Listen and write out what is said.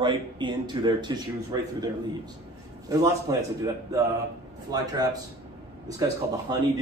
Right into their tissues, right through their leaves. There's lots of plants that do that. Flytraps. This guy's called the honeydew.